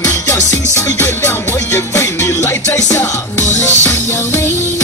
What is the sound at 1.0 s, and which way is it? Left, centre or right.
Music, left.